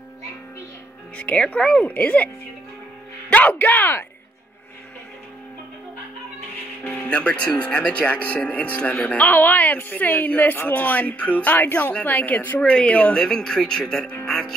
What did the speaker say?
Scarecrow? Is it? Oh, God! Number 2, Emma Jackson in Slenderman. Oh, I have seen this one. I don't think it's real. A living creature that actually.